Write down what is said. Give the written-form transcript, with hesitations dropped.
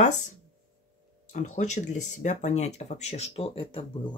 Он хочет для себя понять, а вообще, что это было.